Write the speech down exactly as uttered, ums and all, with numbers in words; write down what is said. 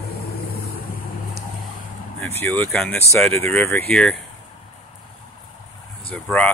If you look on this side of the river here, there's a broth.